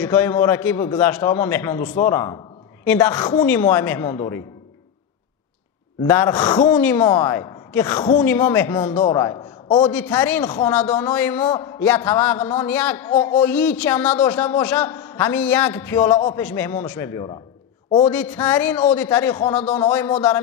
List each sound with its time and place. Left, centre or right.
0.0 s a man's voice: centre
6.0 s a man's voice: centre